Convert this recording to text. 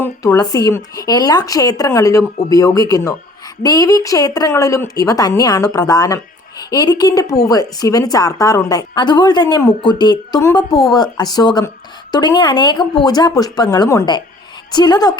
തുളസിയും എല്ലാ ക്ഷേത്രങ്ങളിലും ഉപയോഗിക്കുന്നു. ദേവീ ക്ഷേത്രങ്ങളിലും ഇവ തന്നെയാണ് പ്രധാനം. എരിക്കിന്റെ പൂവ് ശിവന് ചാർത്താറുണ്ട്. അതുപോലെ തന്നെ മുക്കുറ്റി, തുമ്പപ്പൂവ്, അശോകം തുടങ്ങിയ അനേകം പൂജാ പുഷ്പങ്ങളുമുണ്ട്. ചിലതൊക്കെ.